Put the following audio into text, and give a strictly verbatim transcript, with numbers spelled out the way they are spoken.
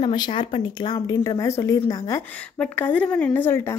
நம்ம ஷேர் பண்ணிக்கலாம் அப்படின்ற மாதிரி சொல்லியிருந்தாங்க. பட் கதிரவன் என்ன சொல்லிட்டாங்க?